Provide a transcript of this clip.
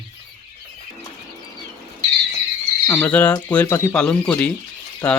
আমরা যারা কোয়েল পাখি পালন করি তারা।